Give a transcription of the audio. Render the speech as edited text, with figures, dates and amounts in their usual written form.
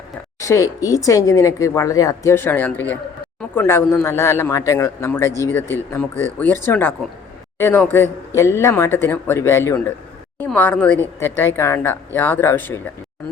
പക്ഷേ ഈ ചേഞ്ച് നിനക്ക് വളരെ അത്യാവശ്യമാണ് ചന്ദ്രിക. നമുക്കുണ്ടാകുന്ന നല്ല നല്ല മാറ്റങ്ങൾ നമ്മുടെ ജീവിതത്തിൽ നമുക്ക് ഉയർച്ച ഉണ്ടാക്കും. നോക്ക്, എല്ലാ മാറ്റത്തിനും ഒരു വാല്യൂ ഉണ്ട്. നീ മാറുന്നതിന് തെറ്റായി കാണേണ്ട യാതൊരു ആവശ്യമില്ല.